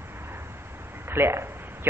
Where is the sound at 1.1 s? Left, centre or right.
Right.